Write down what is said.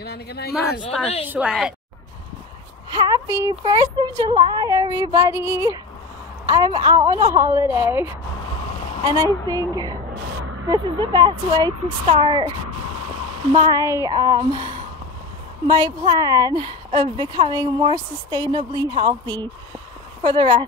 Monster sweat. Happy 1st of July, everybody. I'm out on a holiday, and I think this is the best way to start my plan of becoming more sustainably healthy for the rest.